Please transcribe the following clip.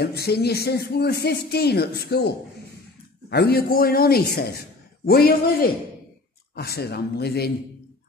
Haven't seen you since we were 15 at school. How are you going on, he says. Where you living? I said, I'm living.